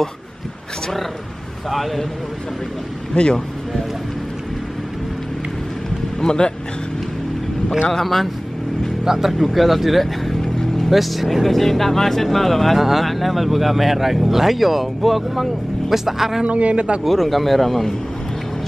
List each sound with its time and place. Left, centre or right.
1.7 s speech: centre
3.2 s speech: left
6.2 s speech: centre
7.9 s speech: centre
9.0 s speech: centre
9.4 s speech: centre
16.4 s speech: right
17.0 s speech: centre